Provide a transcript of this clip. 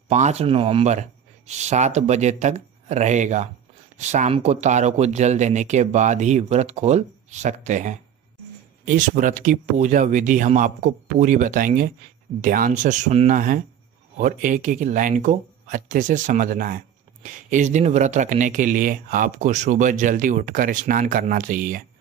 5 नवंबर 7 बजे तक रहेगा। शाम को तारों को जल देने के बाद ही व्रत खोल सकते हैं। इस व्रत की पूजा विधि हम आपको पूरी बताएंगे, ध्यान से सुनना है और एक एक लाइन को अच्छे से समझना है। इस दिन व्रत रखने के लिए आपको सुबह जल्दी उठकर स्नान करना चाहिए।